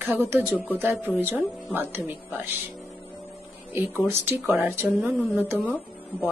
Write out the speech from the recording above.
শিক্ষাগত যোগ্যতার প্রয়োজন মাধ্যমিক পাশ। এই কোর্সটি করার জন্য ন্যূনতম।